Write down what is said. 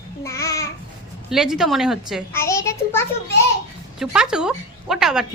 না। লেজি তো মনে হচ্ছে। আরে এটা চুপা চুপ রে। চুপা চুপ? ওটা আবার?